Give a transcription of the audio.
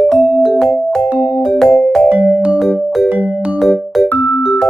(no speech)